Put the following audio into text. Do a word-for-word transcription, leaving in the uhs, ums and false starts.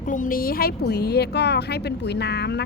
กลุ่มนี้ให้ปุ๋ยก็ให้เป็นปุ๋ยน้ำนะ